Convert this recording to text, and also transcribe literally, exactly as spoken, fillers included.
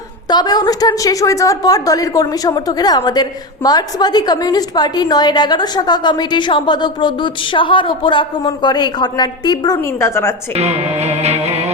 তবে অনুষ্ঠান শেষ হয়ে যাওয়ার পর দলের কর্মী সমর্থকেরা আমাদের মার্ক্সবাদী কমিউনিস্ট পার্টি নয়ের এগারো শাখা কমিটির সম্পাদক প্রদ্যুৎ সাহার ওপর আক্রমণ করে। এই ঘটনার তীব্র নিন্দা জানাচ্ছে।